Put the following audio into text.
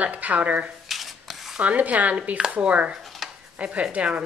Powder on the pan before I put down.